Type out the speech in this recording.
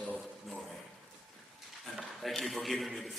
Norway. And thank you for giving me the